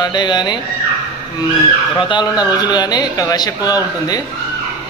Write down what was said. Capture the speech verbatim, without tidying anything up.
Saturday కానీ వ్రతాలు ఉన్న రోజులు కానీ ఇక్కడ రష్ ఎక్కువగా ఉంటుంది.